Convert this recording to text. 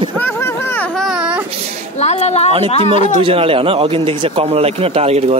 अनि तिमीहरू दुईजनाले होइन अघिदेखि चाहिँ कमलालाई किन टार्गेट?